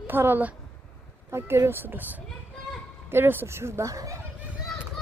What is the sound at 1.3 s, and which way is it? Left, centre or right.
Speech, right.